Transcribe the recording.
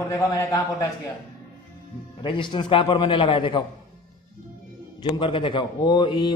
देखो मैंने कहाँ पर टच किया, रेजिस्टेंस कहाँ पर मैंने लगाया, देखो जूम करके देखो, OE।